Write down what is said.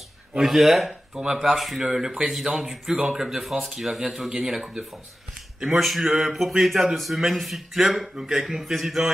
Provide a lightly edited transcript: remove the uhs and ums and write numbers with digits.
Ok. Pour ma part, je suis le président du plus grand club de France qui va bientôt gagner la Coupe de France. Et moi, je suis le propriétaire de ce magnifique club, donc avec mon président.